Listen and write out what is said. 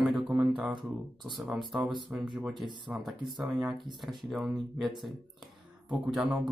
Mi do komentářů, co se vám stalo ve svém životě, jestli se vám taky staly nějaký strašidelné věci. Pokud ano,